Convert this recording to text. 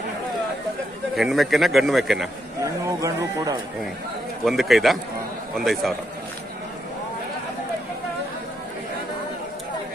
ಹೆಣ್ಣು ಮೆಕ್ಕೆನ ಗಂಡು ಮೆಕ್ಕೆನ? ಹೆಣ್ಣು ಗಂಡು ಕೂಡ. ಒಂದಕ್ಕೈದಾ? 1,500.